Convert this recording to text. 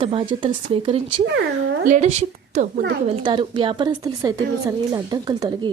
బాధ్యతలు స్వీకరించి లీడర్షిప్తో ముందుకు వెళ్తారు. వ్యాపారస్తులు సైతం ఈ సమయంలో అడ్డంకులు తొలగి.